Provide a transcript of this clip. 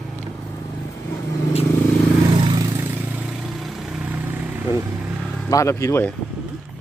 บ้านนะพี่ด้วย